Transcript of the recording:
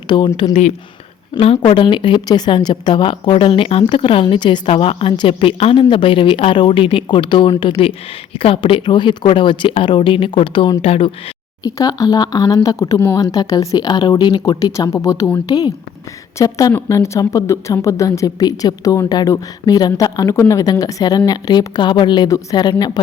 ఉంటుంది. నా కోడల్ని రేప్ చేశా అని చెప్తావా, కోడల్ని అంతకురాల్ని చేస్తావా అని చెప్పి ఆనంద భైరవి ఆ రౌడీని కొడుతూ ఉంటుంది. ఇక అప్పుడే రోహిత్ కూడా వచ్చి ఆ రౌడీని కొడుతూ ఉంటాడు. ఇక అలా ఆనంద కుటుంబం అంతా కలిసి ఆ రౌడీని కొట్టి చంపబోతూ ఉంటే, చెప్తాను నన్ను చంపొద్దు చంపొద్దు అని చెప్పి చెప్తూ ఉంటాడు. మీరంతా అనుకున్న విధంగా శరణ్య రేపు కాబడలేదు, శరణ్య.